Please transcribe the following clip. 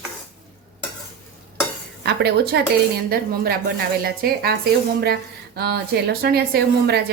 આપણે ઓછા તેલની અંદર મમરા બનાવેલા છે. આ સેવ મમરા, જે લસણિયા સેવ મમરા જે.